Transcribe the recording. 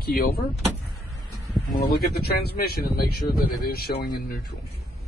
Key over. I'm going to look at the transmission and make sure that it is showing in neutral.